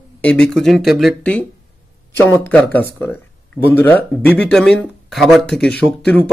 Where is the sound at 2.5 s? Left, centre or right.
Centre.